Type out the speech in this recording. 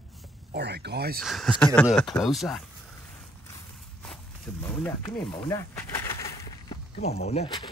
All right, guys, let's get a little closer to Mona. Come here, Mona. Come on, Mona.